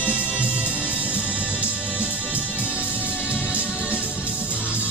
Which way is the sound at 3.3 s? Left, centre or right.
Right.